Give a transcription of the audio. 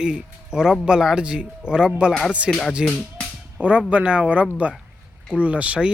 ওরব্বাল আরজি ওরব্বাল আরসিল আজিম ওরব্বানা ওরব্বা কুল্লা শাই।